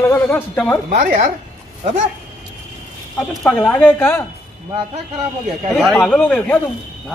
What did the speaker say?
लगा लगा सुट्टा मार। मार यार। अबे अबे पगला गए का? माथा खराब हो गया क्या? अरे पागल हो गए क्या तुम?